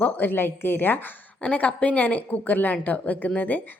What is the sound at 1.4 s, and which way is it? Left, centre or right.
A woman's voice, left.